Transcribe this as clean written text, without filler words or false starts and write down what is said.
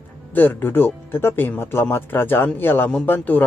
terduduk. Tetapi matlamat kerajaan ialah membantu.